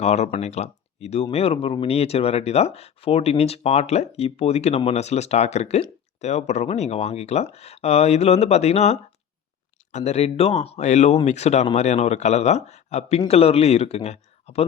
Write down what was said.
Order பண்ணிக்கலாம். இதுவுமே ஒரு மினியேச்சர் வெரைட்டி தான். 14 இன்ச் பாட்டில் இப்போதைக்கு நம்ம நர்சரியில் ஸ்டாக் இருக்குது. தேவைப்படுறவங்க நீங்கள் வாங்கிக்கலாம். இதில் வந்து பார்த்திங்கன்னா அந்த ரெட்டும் எல்லோவும் மிக்சடான மாதிரியான ஒரு கலர் தான். பிங்க் கலர்லேயும் இருக்குங்க. அப்போ.